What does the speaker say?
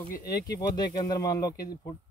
क्योंकि एक ही पौधे के अंदर मान लो कि फुट।